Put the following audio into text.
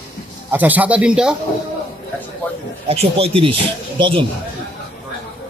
আচ্ছা, সাদা ডিমটা 135 ডজন।